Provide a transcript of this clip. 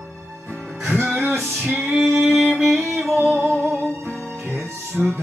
苦しみを消す。